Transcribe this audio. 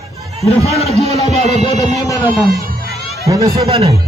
Irfana jiyo la ba ba godo mama nama. Wone sobane.